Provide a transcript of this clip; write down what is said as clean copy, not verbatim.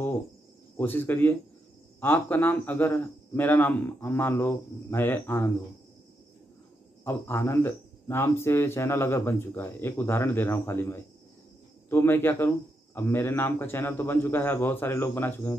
कोशिश करिए, आपका नाम, अगर मेरा नाम मान लो मैं आनंद हूँ, अब आनंद नाम से चैनल अगर बन चुका है, एक उदाहरण दे रहा हूँ खाली मैं, तो मैं क्या करूँ, अब मेरे नाम का चैनल तो बन चुका है और बहुत सारे लोग बना चुके हैं।